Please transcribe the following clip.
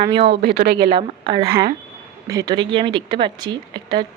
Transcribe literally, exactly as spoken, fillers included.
আমিও ভেতরে গেলাম। আর হ্যাঁ, ভেতরে গিয়ে আমি দেখতে পাচ্ছি একটা।